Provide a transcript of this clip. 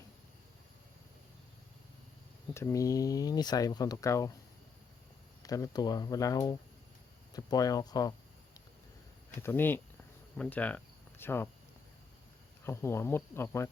มันจะมีนิสัยของตั๋วเก่า แต่ละตั๋ว เวลาเฮาจะป่อยออกคอก ไอ้ตั๋วนี้มันจะชอบเอาหัวมุดออกมา